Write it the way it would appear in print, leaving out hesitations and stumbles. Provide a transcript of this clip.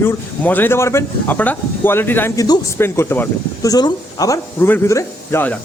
ভিউর মজা নিতে পারবেন, আপনারা কোয়ালিটি টাইম কিন্তু স্পেন্ড করতে পারবেন। তো চলুন আবার রুমের ভিতরে যাওয়া যাক।